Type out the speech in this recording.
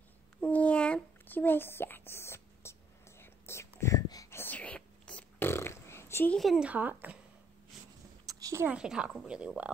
Yeah, she can talk. She can actually talk really well.